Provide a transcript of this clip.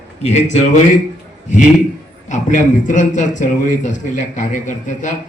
की हे चळवळीत ही आपल्या मित्रांचा चळवळीत असलेल्या कार्यकर्त्याचा.